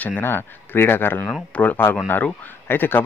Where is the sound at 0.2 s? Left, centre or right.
Left.